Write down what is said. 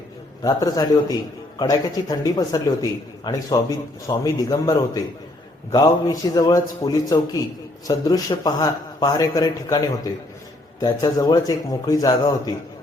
रात्र झाली होती. कडाक्याची थंडी पसरली होती आणि स्वामी दिगंबर होते. गाव वेशीजवळच पोलीस चौकी सदृश्य पहारेकरी ठिकाणी होते. त्याच्याजवळच एक मोकळी जागा होती.